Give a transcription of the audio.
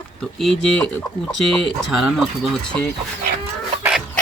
তো এই যে কুচে ছাড়ানো অথবা হচ্ছে।